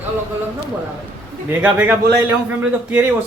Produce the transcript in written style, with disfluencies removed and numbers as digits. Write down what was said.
અલગ અલગ ન બોલાવે. ભેગા ભેગા બોલાવી લે હું ફેમિલી, તો કેરી.